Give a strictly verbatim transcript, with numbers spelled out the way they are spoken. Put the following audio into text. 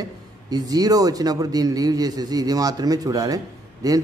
ఈ జీరో వచ్చినప్పుడు దీన్ని లీవ్ చేసేసి ఇది మాత్రమే చూడాలి. దేని.